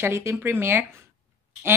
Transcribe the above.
Team Premier.